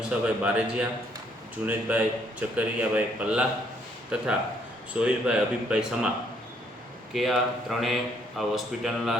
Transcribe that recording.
મુસાભાઈ બારેજિયા, જુનેદભાઈ ચકરિયાભાઈ પલ્લા તથા સોહિલભાઈ હબીબભાઈ સમા કે આ ત્રણેય આ હોસ્પિટલના.